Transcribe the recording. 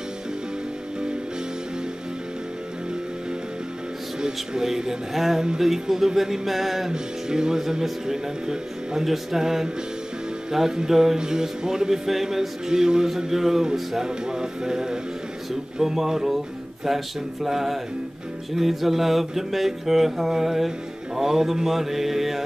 Switchblade in hand, the equal of any man. She was a mystery none could understand. Dark and dangerous, born to be famous. She was a girl with savoir-faire, supermodel, fashion fly. She needs a love to make her high. All the money.